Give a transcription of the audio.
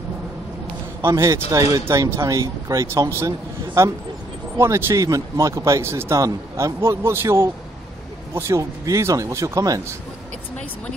I'm here today with Dame Tammy Grey-Thompson. What an achievement Michael Bates has done. What's your views on it? What's your comments? It's amazing. When he